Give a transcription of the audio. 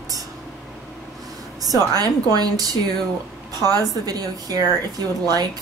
So I'm going to pause the video here if you would like.